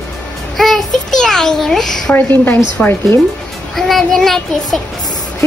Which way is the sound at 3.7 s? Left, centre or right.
Centre.